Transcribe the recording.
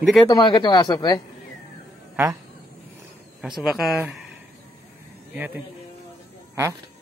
Hindi kayo tumagat yung aso, pre? Ha? Kaso baka... Ingatin. Ha?